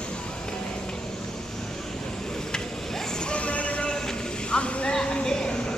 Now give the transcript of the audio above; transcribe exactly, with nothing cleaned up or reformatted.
I'm fat again.